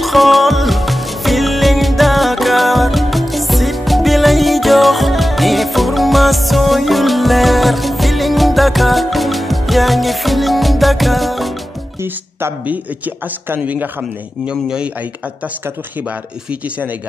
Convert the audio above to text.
Xool Feeling Dakar, site bi lay jox information yu leer. Feeling Dakar, yaa ngi Feeling Dakar. Ci tàbbi ci askan wi nga xam ne ñoom ñooy ay taskatu xibaar fii ci Sénégal.